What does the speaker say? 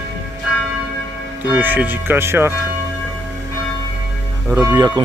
Tu siedzi Kasia. Robi jakąś